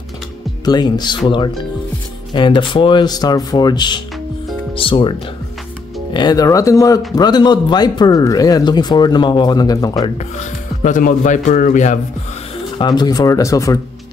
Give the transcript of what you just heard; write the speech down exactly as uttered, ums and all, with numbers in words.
Plains, full art. And the foil Starforge Sword. And the Rotten Mouth, Rotten Mouth Viper. Ayan, looking forward na makuha ko ng ganitong card. Rotten Mouth Viper, we have, I'm looking forward as well for.